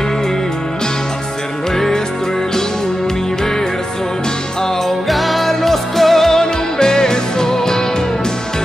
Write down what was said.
Hacer nuestro el universo, ahogarnos con un beso.